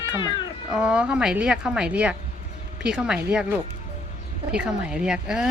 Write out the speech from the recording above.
ข้าวใหม่อ๋อข้าวใหม่เรียกข้าวใหม่เรียก พี่ข้าวใหม่เรียกลูก พี่ข้าวใหม่เรียก เอ